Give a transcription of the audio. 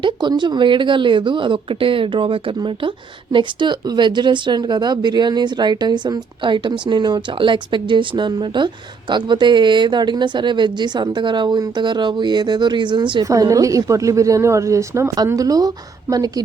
అంటే కొంచెం వేడిగా లేదు, అదొక్కటే డ్రాబ్యాక్ అనమాట. Next veg restaurant కదా, బిర్యానీస్ రైట్ ఐటమ్స్ నేను చాలా ఎక్స్పెక్ట్ చేసిన అనమాట. కాకపోతే ఏది అడిగినా సరే వెజ్జీస్ అంతగా రావు, ఇంతగా రావు, ఏదేదో రీజన్స్. ఫైనల్లీ ఈ పొట్లి బిర్యానీ ఆర్డర్ చేసినాం. అందులో మనకి.